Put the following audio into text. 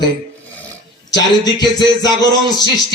চারিদিকে যে জাগরণ সৃষ্টি।